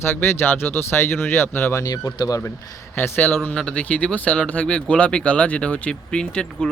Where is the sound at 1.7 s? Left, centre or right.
Left.